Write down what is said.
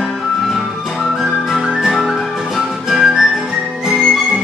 (no speech)